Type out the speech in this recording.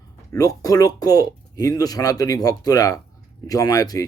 লক্ষ লক্ষ হিন্দু সনাতনী ভক্তরা জমায়েত হয়েছে।